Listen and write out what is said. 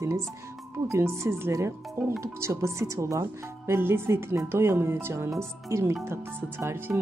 Bugün sizlere oldukça basit olan ve lezzetine doyamayacağınız irmik tatlısı tarifim.